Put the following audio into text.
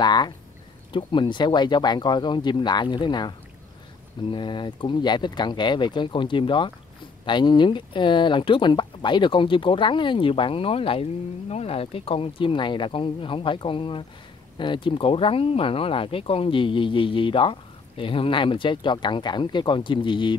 Lạ. Chút mình sẽ quay cho bạn coi con chim lạ như thế nào. Mình cũng giải thích cặn kẽ về cái con chim đó. Tại những lần trước mình bẫy được con chim cổ rắn, nhiều bạn nói là cái con chim này là con không phải con chim cổ rắn mà nó là cái con gì gì gì gì đó. Thì hôm nay mình sẽ cho cận cảnh cái con chim gì gì.